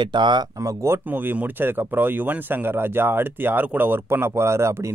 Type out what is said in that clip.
நம்ம code movie முடிச்சதுக்கப்புறம் யுவன் சங்கர் ராஜா அடுத்து யார் கூட ஒர்க் பண்ண போறாரு அப்படின்னு.